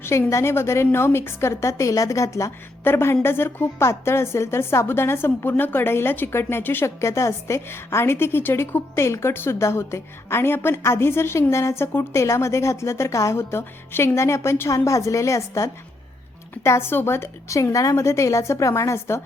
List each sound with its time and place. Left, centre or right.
0.0 s a woman's voice: left